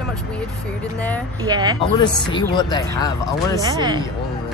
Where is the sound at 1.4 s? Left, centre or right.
Centre.